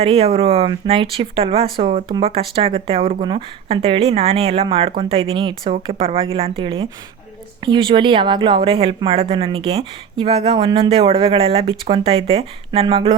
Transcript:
ಸರಿ, ಅವರು night shift ಅಲ್ವಾ, ಸೊ ತುಂಬ ಕಷ್ಟ ಆಗುತ್ತೆ ಅವ್ರಿಗೂ ಅಂತೇಳಿ ನಾನೇ ಎಲ್ಲ ಮಾಡ್ಕೊತಾ ಇದ್ದೀನಿ. It's okay, ಪರವಾಗಿಲ್ಲ ಅಂತೇಳಿ. ಯೂಶ್ವಲಿ ಯಾವಾಗಲೂ ಅವರೇ ಹೆಲ್ಪ್ ಮಾಡೋದು ನನಗೆ. ಇವಾಗ ಒಂದೊಂದೇ ಒಡವೆಗಳೆಲ್ಲ ಬಿಚ್ಕೊತಾ ಇದ್ದೆ. ನನ್ನ ಮಗಳು.